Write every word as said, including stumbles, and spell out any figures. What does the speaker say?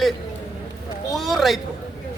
Poor ರೈತರು.